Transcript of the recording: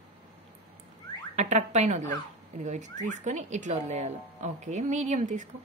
ఆ ట్రక్ పైన వదిలే. ఇదిగో ఇట్లా తీసుకొని ఇట్లా వదిలేయాలి. ఓకే, మీడియం తీసుకో.